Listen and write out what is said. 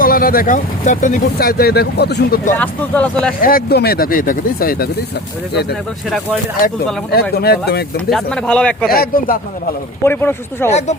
তলাটা দেখাও, চারটা নিপুণ চার জায়গায় দেখো কত সুন্দর তলা। আস্তুল তলা চলে আসছে। একদম, এই দেখো, এই দেখো, দেখছো, এই দেখো, দেখছো, এই দেখো। একদম সেরা কোয়ালিটির আস্তুল তলার মতো। একদম, একদম, একদম, জাত মানে ভালো হবে এক কথায়। একদম জাত মানে ভালো হবে। পরিপূর্ণ সুস্থ সবল। একদম।